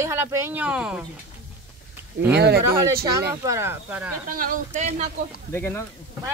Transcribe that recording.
Jalapeño. Miedo le tiene el chile. Para. ¿Qué están a ustedes, Naco? De que no.